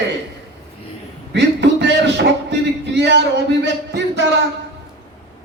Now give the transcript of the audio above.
বিদ্যুতের শক্তির ক্রিয়ার অভিব্যক্তির দ্বারা।